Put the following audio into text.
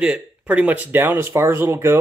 It pretty much down as far as it'll go.